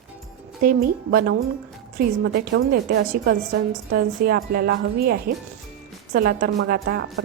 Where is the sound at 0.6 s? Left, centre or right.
Right.